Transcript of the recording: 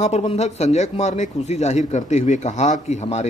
महाप्रबंधक संजय कुमार ने खुशी जाहिर करते हुए कहा कि हमारे